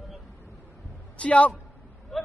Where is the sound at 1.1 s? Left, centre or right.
Left.